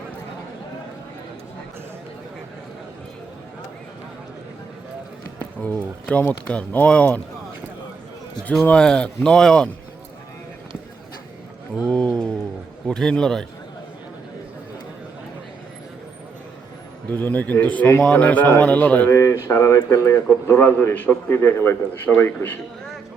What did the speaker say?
ও চমৎকার, নয়ন জুনায়েদ নয়ন। ও কঠিন লড়াই, দুজনে কিন্তু সমানে সমানে লড়াই। সারা রাতের লেগে খুব জোরাজোরি শক্তি দিয়ে খেলাইতেছে, সবাই খুশি।